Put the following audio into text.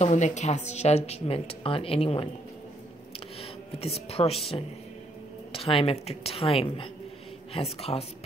Someone that casts judgment on anyone. But this person, time after time, has caused